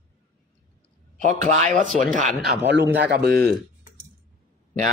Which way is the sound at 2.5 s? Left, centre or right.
Right.